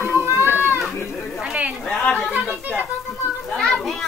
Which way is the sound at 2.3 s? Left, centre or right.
Right.